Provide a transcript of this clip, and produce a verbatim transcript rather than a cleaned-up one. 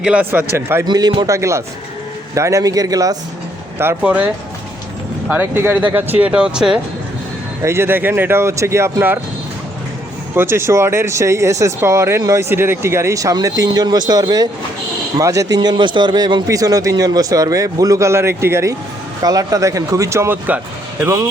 Glass পাচ্ছেন, five milli মোটা glass, ডাইনামিকের glass. তারপরে আরেকটি গাড়ি দেখাচ্ছি, এটা হচ্ছে এই যে দেখেন, এটা হচ্ছে কি আপনার পঁচিশশো ওয়াটের সেই এস এস পাওয়ারের নয় সিটের একটি গাড়ি। সামনে তিনজন বসতে পারবে, মাঝে তিনজন বসতে পারবে এবং পিছনেও তিনজন বসতে পারবে। ব্লু কালার একটি গাড়ি, কালারটা দেখেন খুবই চমৎকার এবং।